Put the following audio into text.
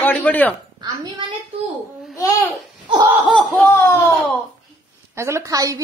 ଗଡି ପଡିବ। আমি ମାନେ ତୁ। ଓହୋ। କହିଲ ଖାଇବି।